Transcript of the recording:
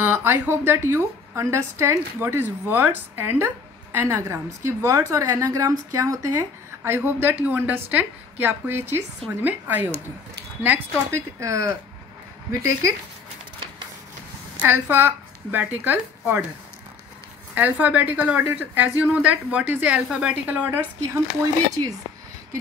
I hope that you understand what is words and anagrams, कि words और anagrams क्या होते हैं। I hope that you understand, कि आपको ये चीज़ समझ में आई होगी। Next topic we take it alphabetical order. Alphabetical order, as you know that what is the alphabetical orders, कि हम कोई भी चीज़ कि